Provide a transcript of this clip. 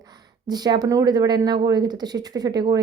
जसे आपण उडीद वड्यांना गोळे घेतो तसे छोटे छोटे गोळे.